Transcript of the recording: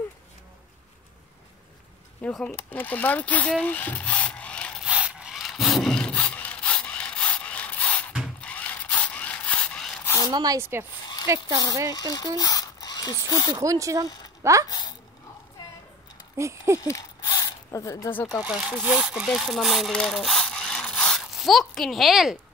Nu gaan we met de barbecue doen. Mijn mama is perfect haar werk aan het doen. Ze is goed de groentjes aan. Wat? Dat is ook altijd. Ze is echt de beste mama in de wereld. Fucking hell!